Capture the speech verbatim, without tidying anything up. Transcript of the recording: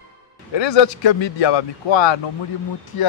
Eriza H K Media, bamikwano, muli mutya?